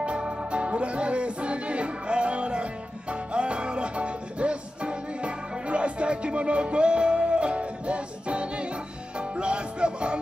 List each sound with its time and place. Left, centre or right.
0.0 s music: right